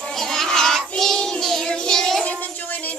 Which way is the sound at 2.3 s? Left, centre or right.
Left.